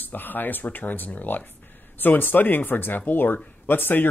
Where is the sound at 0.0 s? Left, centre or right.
Left.